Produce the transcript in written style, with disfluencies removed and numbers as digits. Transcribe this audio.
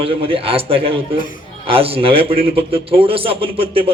समाजामध्ये आज काय होतं, आज नव्या पिढीने फक्त थोडंसं आपण पथ्य.